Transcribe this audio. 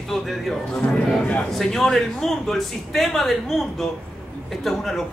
De Dios. Señor, el mundo, el sistema del mundo, esto es una locura.